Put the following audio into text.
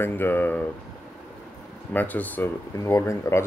Matches involving Rajasthan.